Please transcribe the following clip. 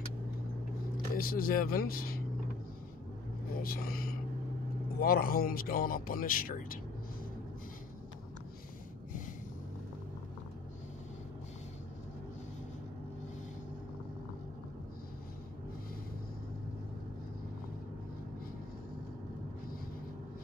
This is Evans. There's a lot of homes going up on this street.